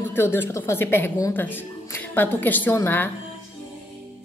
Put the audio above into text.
Do teu Deus para tu fazer perguntas, para tu questionar.